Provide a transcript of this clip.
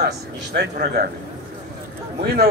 Нас не считать врагами. Мы на